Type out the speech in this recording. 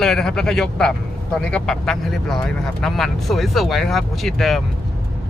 เลยนะครับ แล้วก็ยกต่ำตอนนี้ก็ปรับตั้งให้เรียบร้อยนะครับ น้ำมันสวยๆครับหัวฉีดเดิม